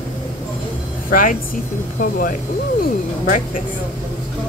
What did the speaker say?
Fried seafood po' boy. Ooh, breakfast.